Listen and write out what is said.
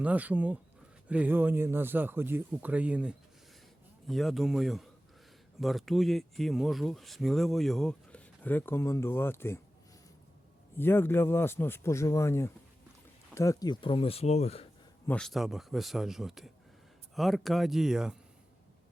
В нашому регіоні на заході України, я думаю, вартує і можу сміливо його рекомендувати. Як для власного споживання, так і в промислових масштабах висаджувати. Аркадія.